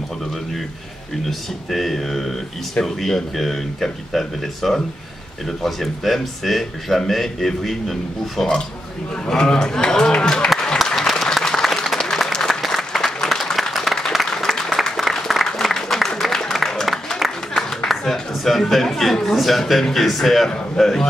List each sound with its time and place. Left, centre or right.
1.7 s speech: centre
9.1 s a man's voice: centre
11.0 s applause: centre
12.4 s applause: centre
16.2 s music: centre
17.8 s a sound: centre
18.6 s speech: centre
20.4 s a man's voice: centre